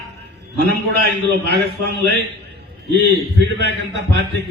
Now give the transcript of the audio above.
మనం కూడా ఇందులో భాగస్వాములై ఈ ఫీడ్బ్యాక్ అంతా పార్టీకి.